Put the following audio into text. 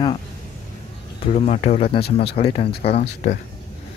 Belum ada ulatnya sama sekali dan sekarang sudah.